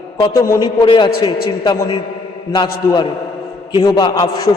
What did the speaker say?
কত মণি পড়ে আছে চিন্তামণির নাচ দুয়ারে। কেহ বা আফসোস।